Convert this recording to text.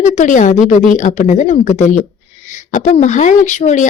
உலகத்துடைய அதிபதி அப்படின்றது நமக்கு தெரியும். அப்ப மகாலட்சுமியுடைய